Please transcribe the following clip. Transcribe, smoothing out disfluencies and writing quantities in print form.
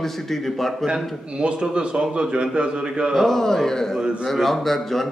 Publicity department. And most of the songs of Jayanta Hazarika. Oh, yeah. Around that Jayanta.